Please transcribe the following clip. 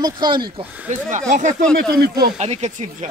אותך אני אקח. קח 10 מטר מפה. אני קצין.